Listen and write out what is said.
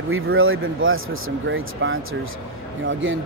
We've really been blessed with some great sponsors. You know, again,